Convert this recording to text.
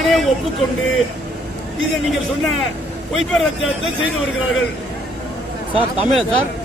ஒப்புக்கொண்டு இதை நீங்க சொன்ன பொய் பிரச்சாரத்தை செய்து வருகிறார்கள். Sir, Tamil sir.